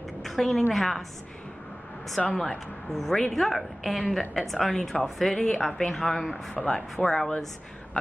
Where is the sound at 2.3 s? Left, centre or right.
Centre.